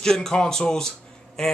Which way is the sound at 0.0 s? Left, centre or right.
Centre.